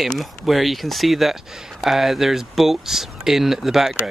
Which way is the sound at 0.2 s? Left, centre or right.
Centre.